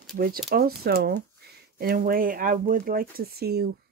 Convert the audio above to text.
Which also, in a way, I would like to see.